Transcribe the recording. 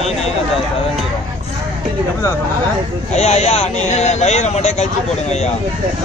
மீன் சதஞ்சிரும். ஐயா ஐயா, நீ வயிறை மட்டும் கழிச்சு போடுங்க ஐயா.